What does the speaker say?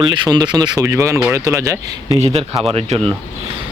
করলে সুন্দর সুন্দর সবজি বাগান গড়ে তোলা যায় নিজেদের খাবারের জন্য।